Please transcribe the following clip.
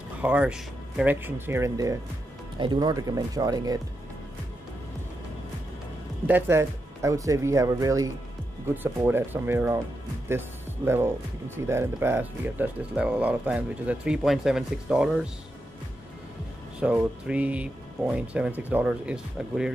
Harsh corrections here and there. I do not recommend shorting it. That said, I would say we have a really good support at somewhere around this level. You can see that in the past we have touched this level a lot of times, which is at $3.76. So $3.76 is a good area.